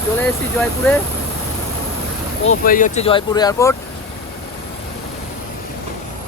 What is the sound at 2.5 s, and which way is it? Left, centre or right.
Speech, left.